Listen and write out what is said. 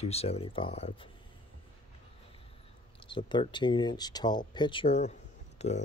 275. It's a 13-inch tall pitcher. The